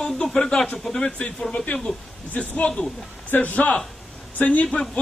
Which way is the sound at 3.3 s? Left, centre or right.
Left.